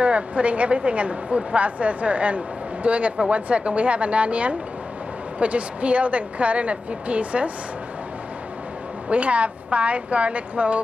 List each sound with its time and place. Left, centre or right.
0.0 s speech: right
9.1 s speech: right